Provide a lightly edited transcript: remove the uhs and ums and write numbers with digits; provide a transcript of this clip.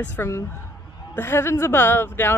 From the heavens above down.